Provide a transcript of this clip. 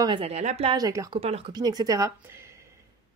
Elles allaient à la plage avec leurs copains, leurs copines, etc.